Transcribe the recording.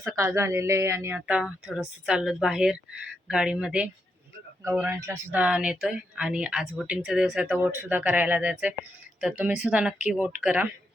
सकाळ झालेलं आहे आणि आता थोडंसं चाललो बाहेर गाडीमध्ये. गौरांशला सुद्धा नेतोय आणि आज वोटिंगचा दिवस आहे, तर वोटसुद्धा करायला जायचं आहे. तर तुम्ही सुद्धा नक्की वोट करा.